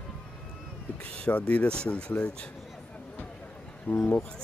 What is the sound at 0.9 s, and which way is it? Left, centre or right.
Speech, centre.